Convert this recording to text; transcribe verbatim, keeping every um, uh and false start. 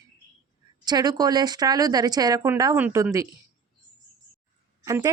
చెడు కొలెస్ట్రాల్ దరిచేరకుండా ఉంటుంది. అంతే.